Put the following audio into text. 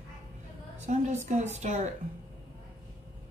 So I'm just going to start.